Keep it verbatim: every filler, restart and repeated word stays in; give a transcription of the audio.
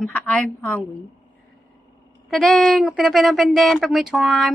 I'm hungry. Tadeng! Open, open, open din pag may time.